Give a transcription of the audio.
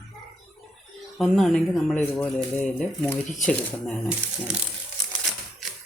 ഒന്നാണെങ്കിൽ നമ്മളിതുപോലെ ഇലയിൽ മൊരിച്ചെടുക്കുന്നതാണ് ഇങ്ങനെ.